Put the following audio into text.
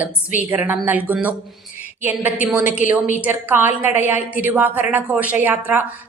സ്വീകരണം നൽകുന്നു. 83 കിലോമീറ്റർ കാൽനടയായി തിരുവാഭരണ ഘോഷയാത്ര.